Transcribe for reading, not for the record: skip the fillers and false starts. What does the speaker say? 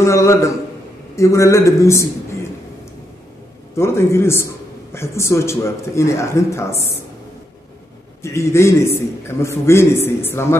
Iyaguna London bay usii gudbiyeen. Dowladda Ingiriisku waxay kusoo jawaabtay inay arrintaas biciideynaysay ama fogeynaysay isla.